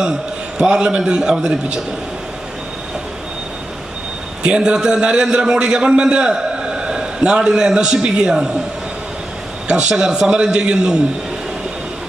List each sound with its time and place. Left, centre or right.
0.6 s a man's voice: centre
4.4 s a man's voice: centre
9.7 s a man's voice: centre